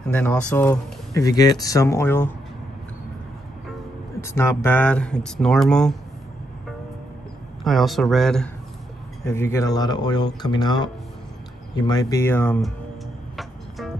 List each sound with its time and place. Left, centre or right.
0.1 s speech: centre
4.2 s speech: centre
7.6 s speech: centre